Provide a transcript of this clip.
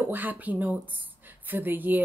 Little happy notes for the year.